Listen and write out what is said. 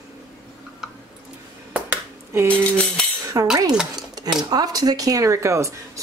And a ring. And off to the canner it goes.